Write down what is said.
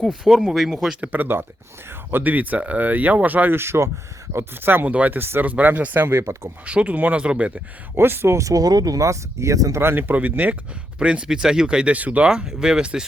Яку форму ви йому хочете передати? От дивіться, я вважаю, що от в цьому давайте розберемося з цим випадком. Що тут можна зробити? Ось свого роду в нас є центральний провідник. В принципі, ця гілка йде сюди, вивести.